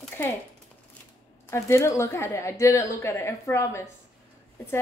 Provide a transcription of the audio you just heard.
Okay. I didn't look at it. I didn't look at it. I promise. It